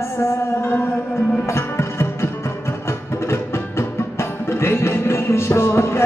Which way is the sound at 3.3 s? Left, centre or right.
Left.